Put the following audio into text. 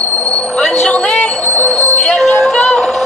Bonne journée et à bientôt.